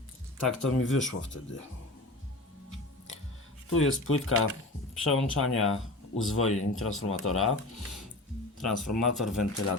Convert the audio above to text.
Tak to mi wyszło wtedy. Tu jest płytka przełączania uzwojeń transformatora. Transformator, wentylator.